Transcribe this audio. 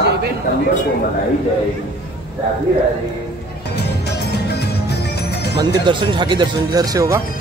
सितंबर को मनाई जाएगी। राधे राधे। मंदिर दर्शन, झांकी दर्शन इधर से होगा।